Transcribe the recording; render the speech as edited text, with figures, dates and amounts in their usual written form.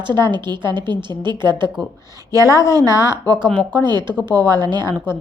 దాచడానికి కనిపించింది గద్దకు. ఎలాగైనా ఒక ముక్కను ఎత్తుకుపోవాలని అనుకుంది.